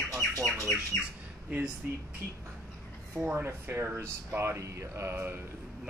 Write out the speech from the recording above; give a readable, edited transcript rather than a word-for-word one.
On Foreign Relations is the peak foreign affairs body.